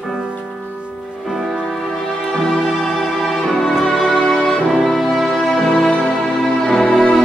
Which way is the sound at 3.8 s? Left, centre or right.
Centre.